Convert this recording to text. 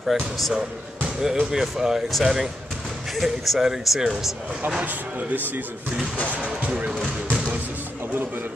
Practice. So it'll be an exciting, exciting series. How much this season for you personally, what you were able to do, was this a little bit of